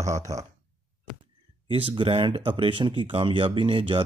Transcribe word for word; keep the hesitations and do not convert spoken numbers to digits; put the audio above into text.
रहा था। इस ग्रैंड ऑपरेशन की कामयाबी ने।